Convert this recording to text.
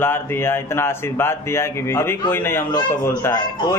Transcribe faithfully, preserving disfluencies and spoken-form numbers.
दुलार दिया, इतना आशीर्वाद दिया कि अभी कोई नहीं हम लोग को बोलता है, कोई।